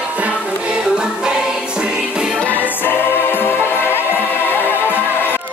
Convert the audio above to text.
Down the middle of Main Street, USA.